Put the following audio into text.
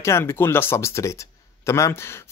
كان بيكون لل substrate، تمام.